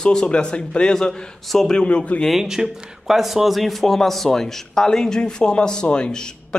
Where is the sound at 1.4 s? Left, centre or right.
Centre.